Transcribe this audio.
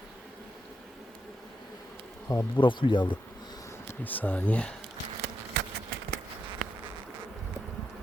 Abi bura full yavru. Bir saniye.